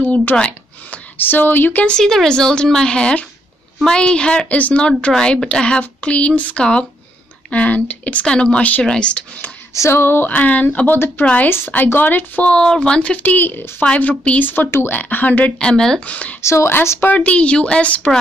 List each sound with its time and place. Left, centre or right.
0.0 s speech: left
1.9 s speech: centre
4.6 s speech: left
5.1 s speech: centre
9.8 s speech: left
10.3 s speech: left
11.4 s speech: left
12.4 s speech: centre
13.1 s speech: left
13.8 s speech: left
15.6 s speech: centre
16.1 s speech: left
16.4 s speech: left
17.0 s speech: left